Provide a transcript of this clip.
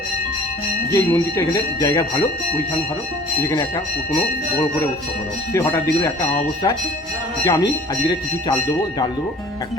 যে এই মন্দিরটা এখানে জায়গা ভালো, পজিশন ভালো, যেখানে একটা কোনো বড় করে উৎসব করা হোক। সে হঠাৎ দেখলো একটা অমাবস্যায় যে আমি আজকে কিছু চাল দেবো, ডাল দেবো, একটা।